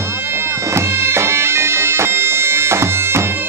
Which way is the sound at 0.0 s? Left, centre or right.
Right.